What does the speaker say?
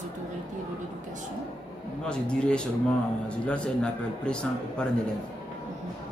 Autorités de l'éducation? Moi, je dirais seulement, je lance un appel pressant aux parents d'élèves.